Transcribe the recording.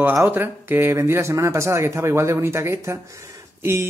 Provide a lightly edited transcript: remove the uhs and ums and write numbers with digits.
A otra que vendí la semana pasada, que estaba igual de bonita que esta. Y